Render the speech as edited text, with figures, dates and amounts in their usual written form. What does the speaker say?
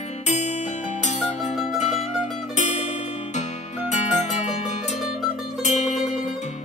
(no speech)